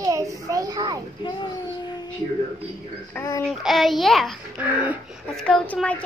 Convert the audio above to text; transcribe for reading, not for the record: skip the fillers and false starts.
Is. Say hi. And yeah, let's go to my